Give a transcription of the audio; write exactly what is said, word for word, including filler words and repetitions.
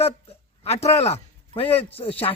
अठराला म्हणजे शा.